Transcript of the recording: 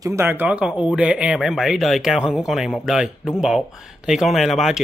Chúng ta có con UDE77 đời cao hơn của con này một đời, đúng bộ. Thì con này là 3 triệu.